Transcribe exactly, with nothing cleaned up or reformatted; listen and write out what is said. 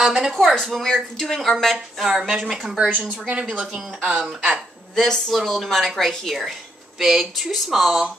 Um, and of course, when we're doing our, me our measurement conversions, we're gonna be looking um, at this little mnemonic right here. Big to small,